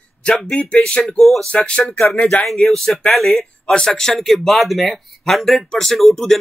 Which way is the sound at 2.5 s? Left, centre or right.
Centre.